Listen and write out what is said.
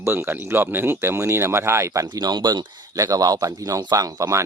เบิ่งกันอีกรอบหนึ่ง แต่มื้อนี้นะมาถ่ายปันพี่น้องเบิ่ง และก็เว้าปันพี่น้องฟังประมาณ